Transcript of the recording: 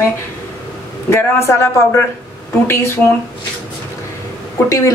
गरम मसाला powder 2 teaspoon, कुटी हुई।